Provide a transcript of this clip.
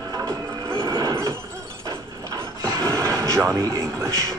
Johnny English.